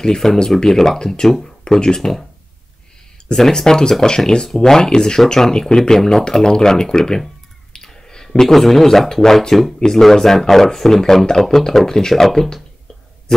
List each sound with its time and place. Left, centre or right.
0.0 s speech: centre
3.3 s speech: centre